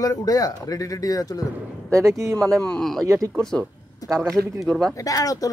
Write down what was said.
উঠাইয়া ready teddy হয়ে চলে যাবে। তা এটা কি মানে ইয়ে ঠিক করছো, কার কাছে বিক্রি করবা? এটা আড়ত।